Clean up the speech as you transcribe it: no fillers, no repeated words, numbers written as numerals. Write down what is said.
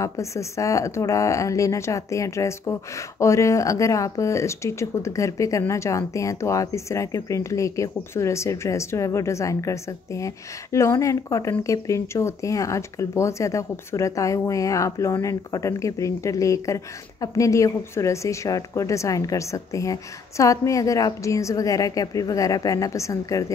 आप सस्ता थोड़ा लेना चाहते हैं ड्रेस को और अगर आप स्टिच खुद घर पे करना जानते हैं तो आप इस तरह के प्रिंट लेके खूबसूरत से ड्रेस जो है वो डिज़ाइन कर सकते हैं। Lawn and cotton के प्रिंट जो होते हैं आजकल बहुत ज़्यादा खूबसूरत आए हुए हैं। आप lawn and cotton के प्रिंट लेकर अपने लिए खूबसूरत से शर्ट को डिज़ाइन कर सकते हैं। साथ में अगर आप जीन्स वगैरह, कैपरी वगैरह पहनना पसंद करते हैं।